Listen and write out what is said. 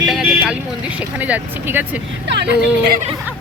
যে কালী মন্দির সেখানে যাচ্ছি, ঠিক আছে? তো।